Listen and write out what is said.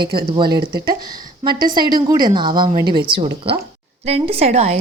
ഇതുപോലെ എടുത്തിട്ട് മറ്റേ സൈഡും കൂടി ഒന്ന് ആവാൻ വേണ്ടി വെച്ച് കൊടുക്കുക. രണ്ട് സൈഡും ആയ.